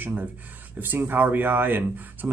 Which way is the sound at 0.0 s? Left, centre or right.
Right.